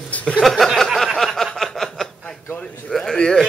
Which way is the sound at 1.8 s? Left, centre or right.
Centre.